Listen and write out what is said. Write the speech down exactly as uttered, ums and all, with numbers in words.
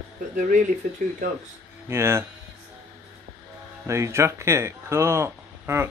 But they're really for two dogs. Yeah. New jacket, coat.